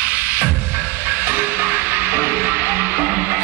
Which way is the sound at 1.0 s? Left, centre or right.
Right.